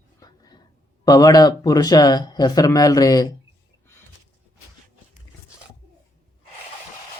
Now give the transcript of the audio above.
ಪವಾಡ ಪುರುಷ ಹೆಸರ ಮ್ಯಾಲ ರೀ.